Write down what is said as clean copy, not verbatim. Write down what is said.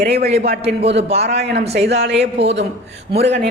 இறை வழிபாட்டின் போது பாராயணம் செய்தாலே போதும், முருகன்.